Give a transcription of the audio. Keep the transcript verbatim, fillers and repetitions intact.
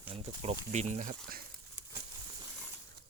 มันก็กลบดินนะครับ